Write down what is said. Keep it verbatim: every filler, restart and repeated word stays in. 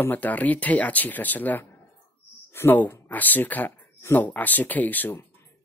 Ma ta ri thei a chi ra sala no a su kha no a su khe su.